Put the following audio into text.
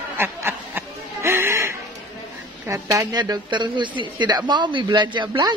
Katanya Dokter Husni tidak mau mi belanja-belanja.